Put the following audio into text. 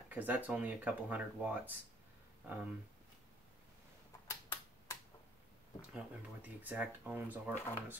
Because that's only a couple hundred watts. I don't remember what the exact ohms are on this.